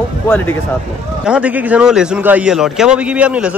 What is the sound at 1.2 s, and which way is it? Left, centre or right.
A man's voice, centre.